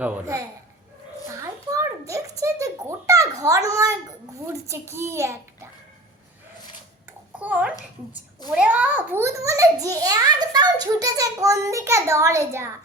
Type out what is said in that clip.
খাবো না। হ্যাঁ, তারপর দেখছে যে গোটা ঘরময় ঘুরছে কি একটা। তখন ওরে বাবা ভূত বলে যে একদম ছুটেছে কোন দিকে দরজা।